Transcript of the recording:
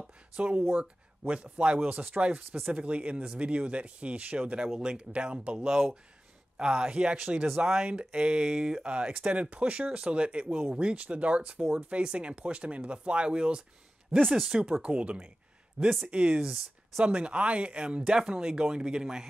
So it will work with flywheels to Stryfe, specifically in this video that he showed that I will link down below. He actually designed a extended pusher so that it will reach the darts forward facing and push them into the flywheels. This is super cool to me. This is something I am definitely going to be getting my